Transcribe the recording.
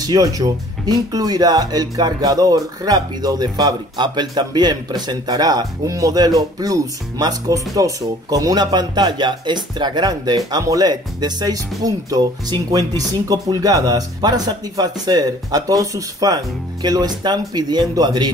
18 incluirá el cargador rápido de fábrica. Apple también presentará un modelo Plus más costoso con una pantalla extra grande AMOLED de 6.55 pulgadas para satisfacer a todos sus fans que lo están pidiendo a gritos.